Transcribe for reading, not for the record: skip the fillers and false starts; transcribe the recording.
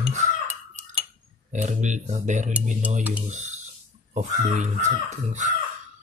There will be no use of doing such things.